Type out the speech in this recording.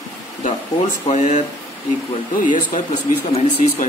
The whole square equal to a square plus b square minus c square.